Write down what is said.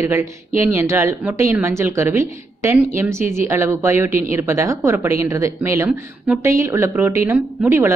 ஏன் என்றால் முட்டையின் மஞ்சள் கருவில் 10 mcg அளவு பயோட்டின் இருப்பதாக கூறப்படுகின்றது. மேலும் முட்டையில் உள்ள புரோட்டீனும் முடி.